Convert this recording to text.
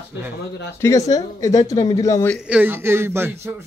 ঠিক আছে, এই দায়িত্বটা আমি দিলাম এই।